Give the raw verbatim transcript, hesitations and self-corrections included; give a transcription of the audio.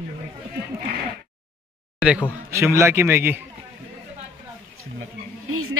देखो शिमला की मैगी।